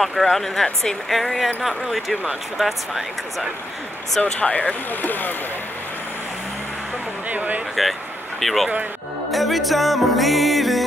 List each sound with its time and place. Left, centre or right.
0.0 s speech: centre
1.0 s music: centre
4.2 s speech: left
5.0 s speech: left
7.2 s speech: right
8.4 s speech: centre
9.3 s music: centre